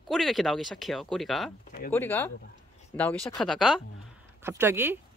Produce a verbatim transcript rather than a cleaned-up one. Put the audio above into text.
꼬리가 이렇게 나오기 시작해요. 꼬리가. 자, 여기 꼬리가 이거 봐. 나오기 시작하다가 어. 갑자기.